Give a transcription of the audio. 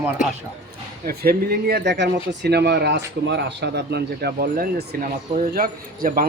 আমার আশা। ফ্যামিলি নিয়ে দেখার মতো সিনেমা রাজকুমার। আরশাদ আদনান যেটা বললেন যে সিনেমা প্রযোজক যে।